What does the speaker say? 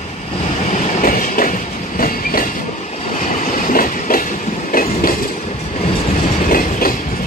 (no speech)